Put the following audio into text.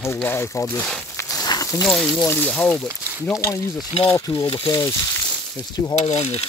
Whole life, you don't even really need a hoe, but you don't want to use a small tool because it's too hard on your